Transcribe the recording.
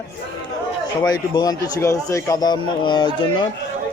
সবাই একটু ভোগান্তির শিকার হচ্ছে এই কাদার জন্য।